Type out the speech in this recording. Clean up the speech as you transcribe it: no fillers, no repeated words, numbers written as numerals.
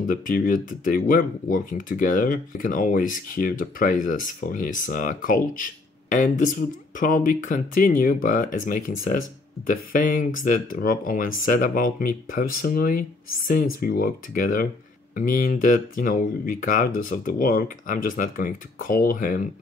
The period that they were working together, you can always hear the praises for his coach. And this would probably continue, but as Maiken says, the things that Rob Owen said about me personally since we worked together mean that, you know, regardless of the work, I'm just not going to call him.